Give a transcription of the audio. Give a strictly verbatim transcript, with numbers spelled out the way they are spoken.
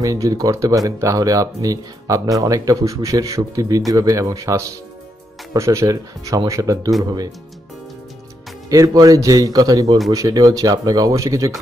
Minute যদি করতে পারেন তাহলে আপনি আপনার অনেকটা ফুসফুসের শক্তি বৃদ্ধি পাবে এবং শ্বাস প্রশ্বাসের সমস্যাটা দূর হবে। এরপরে যেই কথাটি বলবো সেটি হচ্ছে আপনাকে অবশ্যই কিছু।